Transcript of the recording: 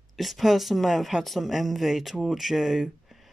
This person may have had some envy towards you.